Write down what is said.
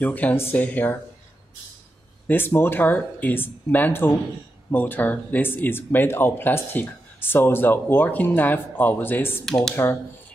You can see here, this motor is metal motor. This is made of plastic. So the working life of this motor